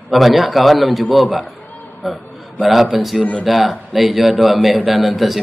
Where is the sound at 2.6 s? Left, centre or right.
Centre.